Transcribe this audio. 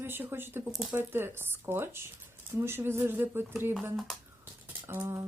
Ви ще хочете покупити скотч, тому що він завжди потрібен.